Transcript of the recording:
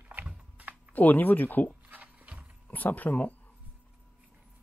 Au niveau du cou, simplement.